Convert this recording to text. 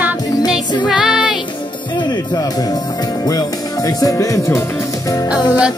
Toppin makes it right. Any topping. Well, except anchovies. Oh,